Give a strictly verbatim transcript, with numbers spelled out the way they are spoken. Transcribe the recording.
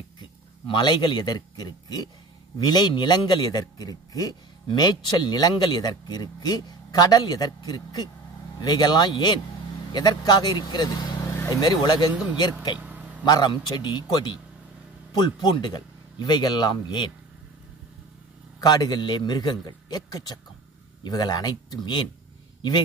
மலைகள் எதற்கு இருக்கு? விளை நிலங்கள் எதற்கு இருக்கு? மேய்ச்சல் நிலங்கள் எதற்கு இருக்கு? கடல் எதற்கு இருக்கு? இவைகள்லாம் ஏன், எதற்காக இருக்கிறது? அதுமாரி உலகெங்கும் இயற்கை, மரம், செடி, கொடி, புல், பூண்டுகள், இவைகள்லாம் ஏன்? காடுகளிலே மிருகங்கள் எக்கச்சக்கம், இவைகள் அனைத்தும் ஏன்? இவை.